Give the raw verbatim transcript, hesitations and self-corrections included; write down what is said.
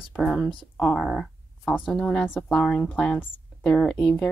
Angiosperms are also known as the flowering plants. They're a very